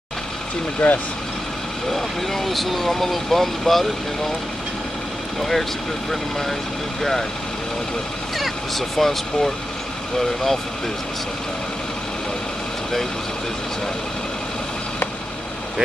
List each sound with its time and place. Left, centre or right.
0.7 s speech: left
1.9 s speech: centre
5.4 s speech: centre
7.0 s speech: centre
8.4 s speech: centre